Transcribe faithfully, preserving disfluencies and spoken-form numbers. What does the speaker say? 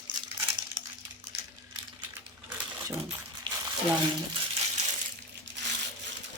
చూడండి, ఇలా ఉంది.